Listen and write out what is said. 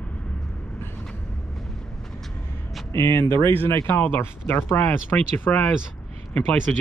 And the reason they call their fries Frenchy fries in place of